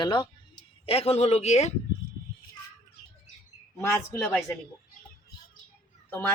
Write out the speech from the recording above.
গেল। এখন হলো গিয়ে মাছগুলা বাইজা নিব। তো মাছ।